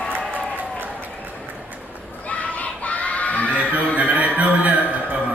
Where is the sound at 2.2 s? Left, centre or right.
Left.